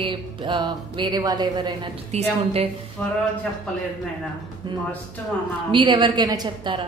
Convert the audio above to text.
వేరే వాళ్ళు ఎవరైనా తీసుకుంటే? ఎవరో చెప్పలేరు మేడం. ఫస్ట్ మా మీరు ఎవరికైనా చెప్తారా?